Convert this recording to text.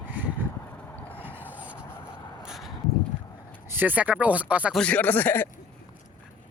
সে স্যাক্রাপটা অসা খুশি করতেছে।